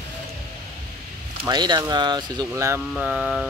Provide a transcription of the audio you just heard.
Máy đang sử dụng lam.